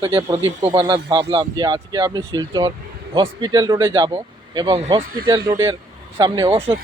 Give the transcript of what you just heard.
থেকে প্রদীপ কুমার নাথ ভাবলাম যে আজকে আমি শিলচর হসপিটাল রোডে যাব এবং হসপিটাল রোডের সামনে অশোক।